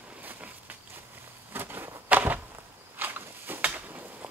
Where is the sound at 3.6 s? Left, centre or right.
Right.